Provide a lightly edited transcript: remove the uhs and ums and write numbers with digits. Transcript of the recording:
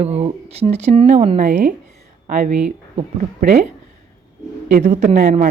చిన్న చిన్న ఉన్నాయి, అవి ఇప్పుడిప్పుడే ఎదుగుతున్నాయి అన్నమాట.